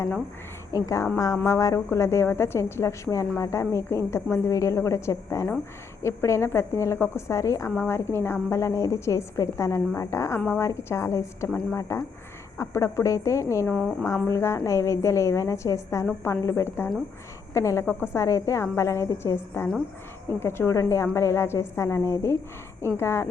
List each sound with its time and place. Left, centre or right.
0.7 s a woman's voice: left
17.5 s a woman's voice: left